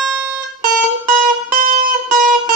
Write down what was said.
(no speech)